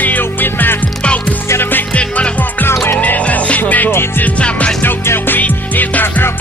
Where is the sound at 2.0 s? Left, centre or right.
Left.